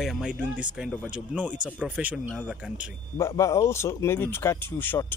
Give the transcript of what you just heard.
Am I doing this kind of a job? No, it's a profession in another country. But also, maybe to cut you short.